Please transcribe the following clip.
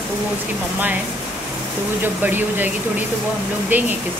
तो वो उसकी मम्मा है, तो वो जब बड़ी हो जाएगी थोड़ी तो वो हम लोग देंगे किसी।